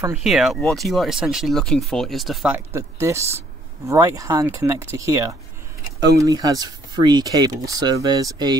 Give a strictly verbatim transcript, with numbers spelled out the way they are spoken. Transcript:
From here, what you are essentially looking for is the fact that this right hand connector here only has three cables. So there's a